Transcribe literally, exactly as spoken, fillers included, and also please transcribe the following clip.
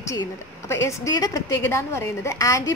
ചെയ്യുന്നത്. അപ്പോൾ എസ് ഡിയുടെ പ്രത്യേകത എന്ന് പറയുന്നത് ആന്റി.